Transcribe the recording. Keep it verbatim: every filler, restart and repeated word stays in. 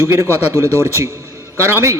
যুগের কথা তুলে ধরছি, কারণ আমি।